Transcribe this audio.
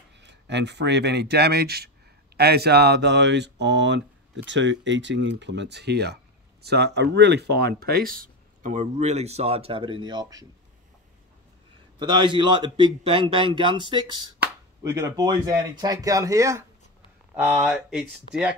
and free of any damage, as are those on the two eating implements here. So a really fine piece, and we're really excited to have it in the auction. For those of you who like the big bang bang gun sticks, we've got a boys anti-tank gun here. It's deactivated.